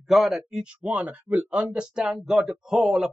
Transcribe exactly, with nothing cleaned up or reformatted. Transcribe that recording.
God, that each one will understand, God, the call.